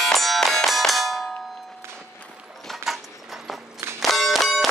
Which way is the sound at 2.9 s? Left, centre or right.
Centre.